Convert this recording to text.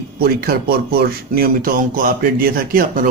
পরীক্ষার পরপর নিয়মিত অঙ্ক আপডেট দিয়ে থাকি। আপনারা।